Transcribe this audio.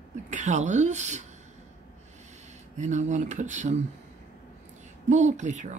The colours. Then I want to put some more glitter.